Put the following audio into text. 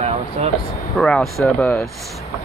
Hour service. Per hour service.